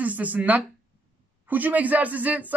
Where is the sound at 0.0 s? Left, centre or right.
Right.